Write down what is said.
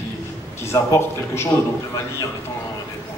qu'ils apportent quelque chose. Donc le Mali, en étant